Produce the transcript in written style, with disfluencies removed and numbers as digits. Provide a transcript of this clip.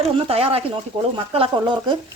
ഒന്ന് തയ്യാറാക്കി നോക്കിക്കോളൂ. മക്കളൊക്കെ ഉള്ളവർക്ക്.